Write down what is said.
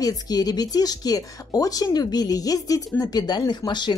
Советские ребятишки очень любили ездить на педальных машинах.